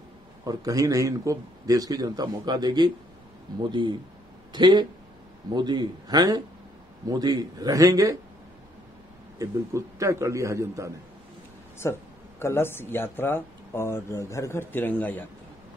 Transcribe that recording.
और कहीं नहीं इनको देश की जनता मौका देगी। मोदी थे, मोदी हैं, मोदी रहेंगे, ये बिल्कुल तय कर लिया है जनता ने। सर, कलश यात्रा और घर घर तिरंगा यात्रा।